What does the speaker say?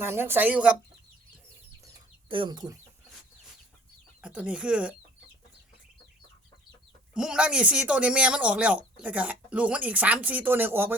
น้ำยังใสอยู่ครับ เติมคุณ ตัวนี้คือ มุมล่างนี่สี่ตัวนี่แม่มันออกแล้ว แล้วก็ลูกมันอีกสามสี่ตัวเนี่ยออกไป